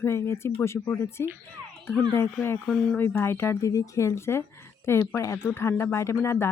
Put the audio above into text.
হয়ে গেছি, বসে পড়েছি। তখন দেখো এখন ওই ভাইটার দিদি খেলছে। তো এরপর এত ঠান্ডা বাইরে, মানে আর।